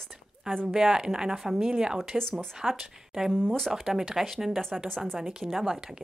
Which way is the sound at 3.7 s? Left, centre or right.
Centre.